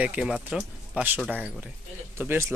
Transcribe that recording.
একে মাত্র 500 টাকা করে। তো বেশ।